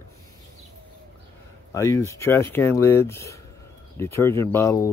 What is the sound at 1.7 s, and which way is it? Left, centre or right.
Speech, centre.